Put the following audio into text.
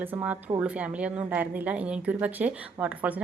മാത്രമേ ഉള്ളൂ, ഫാമിലി ഒന്നും ഉണ്ടായിരുന്നില്ല. ഇനി എനിക്കൊരു പക്ഷേ വാട്ടർഫോൾസിന്.